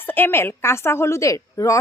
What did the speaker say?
ml কাঁচা হলুদের রস।